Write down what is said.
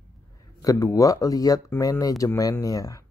Kedua, lihat manajemennya.